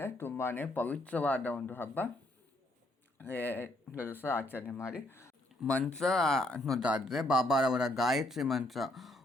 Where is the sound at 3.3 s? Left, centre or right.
Left.